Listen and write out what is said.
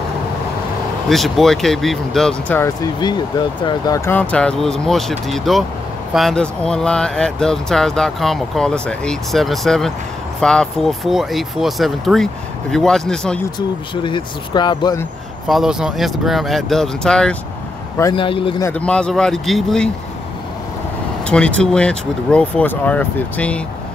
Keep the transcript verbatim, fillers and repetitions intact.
This your boy K B from Dubs and Tires T V at dubs and tires dot com. Tires, wheels, and more shipped to your door. Find us online at dubs and tires dot com or call us at eight seven seven, five four four, eight four seven three. If you're watching this on YouTube, be sure to hit the subscribe button. Follow us on Instagram at Dubs and Tires. Right now you're looking at the Maserati Ghibli, twenty-two inch with the Road Force R F fifteen.